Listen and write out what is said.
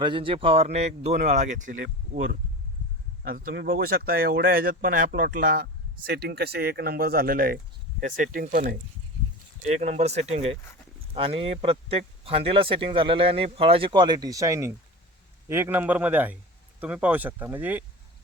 रजींची फवारणी एक दोन वेळा घेतलेली आहे वर. आता तुम्ही बघू शकता, एवढ्या ह्याच्यात पण ह्या प्लॉटला सेटिंग कसे एक नंबर झालेलं आहे. हे सेटिंग पण आहे, एक नंबर सेटिंग आहे आणि प्रत्येक फांदीला सेटिंग झालेलं आहे आणि फळाची क्वालिटी, शायनिंग एक नंबरमध्ये आहे. तुम्ही पाहू शकता म्हणजे.